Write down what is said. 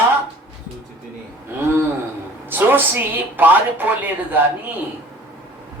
చూచితిని. చూసి పారిపోలేదు కానీ.